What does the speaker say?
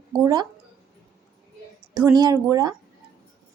গুঁড়া, ধনিয়ার গুঁড়া।